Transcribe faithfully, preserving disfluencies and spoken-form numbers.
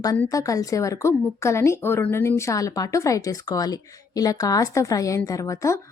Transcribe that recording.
అంతా కలిసే వరకు ముక్కలని ఓ రెండు నిమిషాల పాటు ఫ్రై చేసుకోవాలి. ఇలా కాస్త ఫ్రై అయిన తర్వాత.